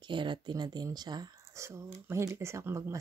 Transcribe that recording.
Keratin na din siya. So, mahilig kasi ako.